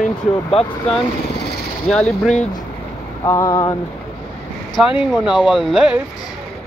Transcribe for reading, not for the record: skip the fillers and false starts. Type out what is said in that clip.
Into Buxton, Nyali Bridge, and turning on our left.